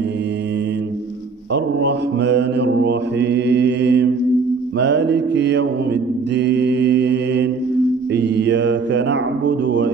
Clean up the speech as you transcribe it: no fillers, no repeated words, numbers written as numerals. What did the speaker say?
الرحمن الرحيم. مالك يوم الدين. إياك نعبد.